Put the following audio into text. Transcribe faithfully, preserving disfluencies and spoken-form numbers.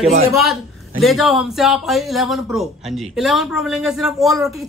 इसके बाद ले जाओ हमसे आप आई इलेवन प्रो। हाँ जी। इलेवन प्रो मिलेंगे सिर्फ ऑल वर्किंग।